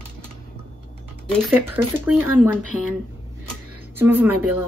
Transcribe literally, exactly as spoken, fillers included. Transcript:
They fit perfectly on one pan. Some of them might be a little